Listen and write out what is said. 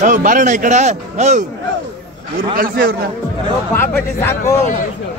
ಬಾರಣ್ಣ ಈ ಕಡೆ. ಇವ್ರನ್ನ ಕಳ್ಸಿ ಇವ್ರನ್ನ. ಸಾಕು.